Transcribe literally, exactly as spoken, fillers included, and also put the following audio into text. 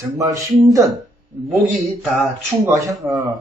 정말 힘든 목이 다 충과 형, 어,